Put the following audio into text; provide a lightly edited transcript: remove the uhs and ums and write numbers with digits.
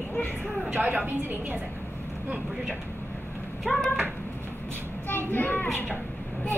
我找一找冰激凌店在哪？嗯，不是这儿，这儿吗？在这儿。不是这儿。